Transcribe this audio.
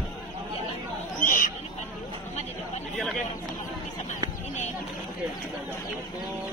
Ini lagi. Sama ini.